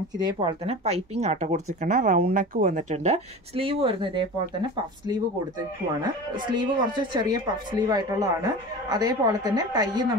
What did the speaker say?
ഇതേപോലെ തന്നെ പൈപ്പിംഗ് ആട്ടോ കൊടുത്തിരിക്കണം. റൗണ്ട് നെക്ക് വന്നിട്ടുണ്ട്. സ്ലീവ് വരുന്നത് ഇതേപോലെ തന്നെ പഫ് സ്ലീവ് കൊടുത്തിരിക്കുവാണ്. സ്ലീവ് കുറച്ച് ചെറിയ പഫ് സ്ലീവ് ആയിട്ടുള്ളതാണ്. അതേപോലെ തന്നെ ടൈ.